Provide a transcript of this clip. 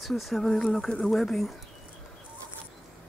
Just have a little look at the webbing.